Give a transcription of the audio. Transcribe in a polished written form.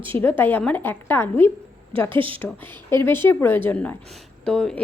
ছিল, তাই আমার একটা আলুই যথেষ্ট, এর বেশি প্রয়োজন নয়। তো।